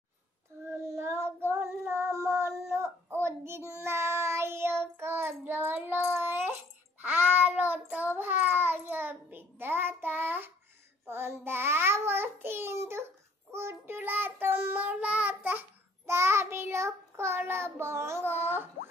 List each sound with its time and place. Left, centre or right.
0.7 s child singing: right
16.1 s child singing: right